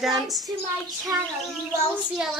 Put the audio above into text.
Dance. To my channel, you will see a